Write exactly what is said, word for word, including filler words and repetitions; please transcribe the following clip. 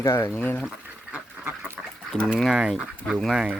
ก็อย่างนี้นะครับ กินง่ายอยู่ง่าย